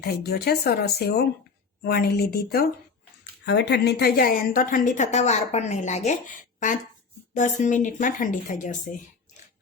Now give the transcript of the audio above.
થઈ ગયો છે સરસ એવો, વણી લીધી તો હવે ઠંડી થઈ જાય. એમ તો ઠંડી થતાં વાર પણ નહીં લાગે, 5-10 મિનિટમાં ઠંડી થઈ જશે.